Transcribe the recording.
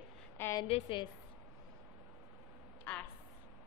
And this is us.